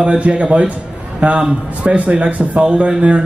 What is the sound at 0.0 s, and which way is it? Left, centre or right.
Speech, right.